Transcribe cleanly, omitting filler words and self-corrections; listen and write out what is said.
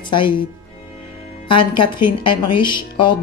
Saïd. Anne-Catherine Emmerich, hors.